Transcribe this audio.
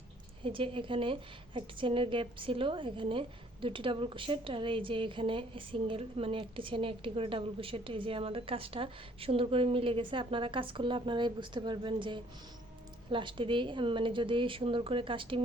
এই যে এখানে একটি চেনের গ্যাপ ছিল, এখানে দুটি ডাবল ক্রোশেট, আর এই যে এখানে সিঙ্গেল মানে একটি চেনে একটি করে ডাবল ক্রোশেট। এই যে আমাদের কাজটা সুন্দর করে মিলে গেছে। আপনারা কাজ করলে আপনারাই বুঝতে পারবেন যে লাস্টে দিয়ে মানে যদি সুন্দর করে কাজটি।